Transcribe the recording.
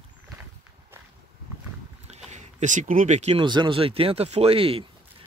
Esse clube aqui nos anos 80 foi